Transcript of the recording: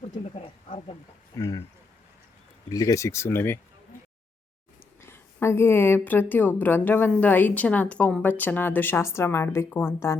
ಇಲ್ಲಿಗೆ ಸಿಕ್ಸು ನವಿ. ಹಾಗೆ ಪ್ರತಿಯೊಬ್ಬರು, ಅಂದರೆ ಒಂದು 5 ಜನ ಅಥವಾ 9 ಜನ ಅದು ಶಾಸ್ತ್ರ ಮಾಡಬೇಕು ಅಂತ.